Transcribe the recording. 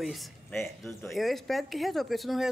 É, dos dois. Eu espero que resolva, porque se não resolver.